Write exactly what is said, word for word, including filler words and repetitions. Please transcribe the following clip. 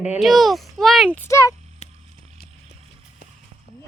Two, one, start.